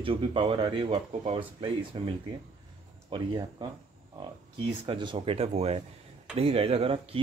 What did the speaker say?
जो भी पावर आ रही है वो आपको पावर सप्लाई इसमें मिलती है। और ये आपका कीज़ का जो सॉकेट है वो है। देखिए गाइस, अगर आप